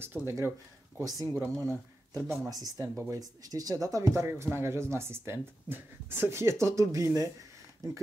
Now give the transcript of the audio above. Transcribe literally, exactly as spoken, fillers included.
Destul de greu cu o singură mână. Trebuia un asistent, bă băieți. Știți ce? Data viitoare cred că o să-mi angajez un asistent, să fie totul bine.